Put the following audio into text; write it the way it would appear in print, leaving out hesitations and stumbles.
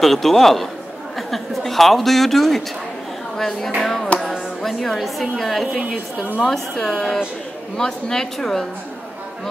Repertoire. How do you do it? Well, when you are a singer, I think it's the most natural.